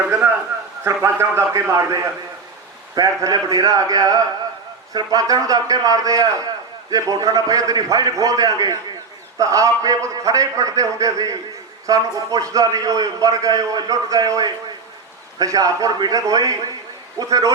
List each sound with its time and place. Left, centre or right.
0.9 s a man's voice: right